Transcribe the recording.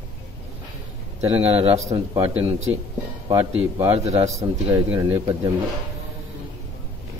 తెలంగాణ రాష్ట్ర సమితి పార్టీ నుంచి పార్టీ భారత రాష్ట్ర సమితిగా ఎదిగిన నేపథ్యంలో.